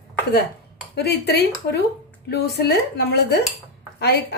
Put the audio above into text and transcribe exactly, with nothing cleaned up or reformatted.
ഇത് ഒരു ഇത്രയും ഒരു ലൂസിൽ നമ്മളിത് ആയി.